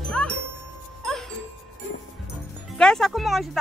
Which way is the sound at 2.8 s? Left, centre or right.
Centre.